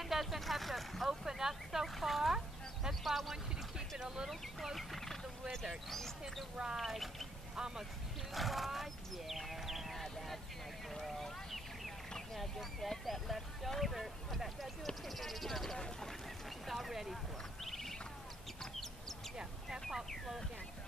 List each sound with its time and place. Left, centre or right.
0.0 s a sound: centre
0.4 s vehicle: centre
1.0 s speech: centre
6.5 s speech: right
6.8 s speech: centre
7.5 s speech: right
8.3 s speech: centre
9.9 s speech: centre
10.9 s a sound: centre
12.4 s speech: centre
16.4 s a sound: centre